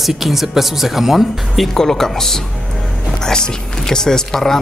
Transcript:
Casi 15 pesos de jamón y colocamos así, que se desparrame.